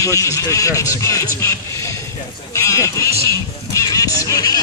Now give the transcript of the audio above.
Take care.